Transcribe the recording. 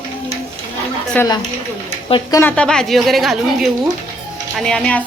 चला पटकन आता भाजी वगैरे घालून घेऊ आणि आम्ही.